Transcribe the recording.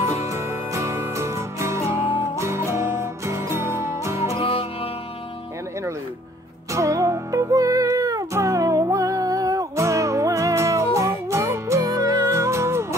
And an interlude.